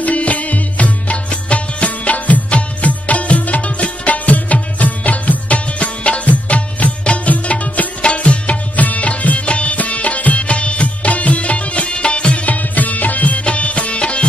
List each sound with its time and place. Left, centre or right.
0.0 s music: left
8.0 s music: left
12.4 s music: left